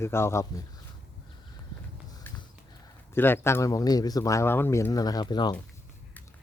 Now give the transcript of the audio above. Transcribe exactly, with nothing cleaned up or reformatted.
คือเก่าครับนี่ ที่แรกตั้งไว้หมองนี่พี่สมัยว่ามันเหม็นนะนะครับ พี่น้อง